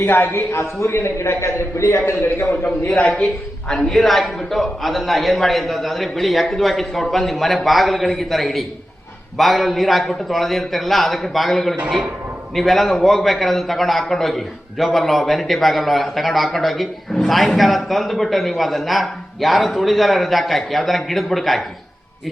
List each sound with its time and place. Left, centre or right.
0.0 s a man's voice: left
2.6 s a man's voice: centre